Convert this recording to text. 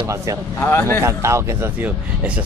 Demasiado. Hemos cantado que eso ha sido.